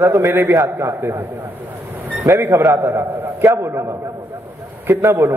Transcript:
था तो मेरे भी हाथ कांपते थे, मैं भी घबराता था, क्या बोलूंगा, कितना बोलूंगा।